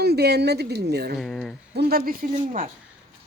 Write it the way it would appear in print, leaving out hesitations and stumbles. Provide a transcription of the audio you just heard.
Beğenmedi bilmiyorum. Bunda bir film var.